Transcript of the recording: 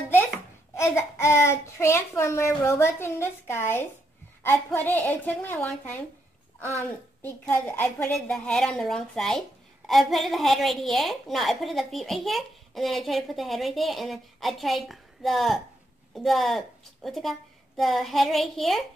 This is a Transformer Robot in Disguise. I put it, it took me a long time because I put it the head on the wrong side. I put the head right here. No, I put the feet right here, and then I tried to put the head right there, and then I tried the what's it called? The head right here.